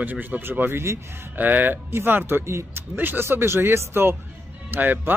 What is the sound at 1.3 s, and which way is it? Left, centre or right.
Speech, right.